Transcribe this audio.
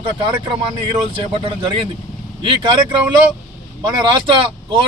ఒక కార్యక్రమాన్ని ఈరోజు చేపట్టడం జరిగింది. ఈ కార్యక్రమంలో మన రాష్ట్ర